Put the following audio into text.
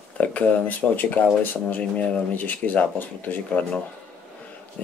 Tak my jsme očekávali samozřejmě velmi těžký zápas, protože Kladno.